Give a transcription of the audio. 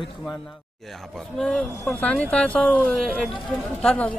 कुमार नाम। यहाँ पर उसमें परेशानी था सर, एडिट था ना।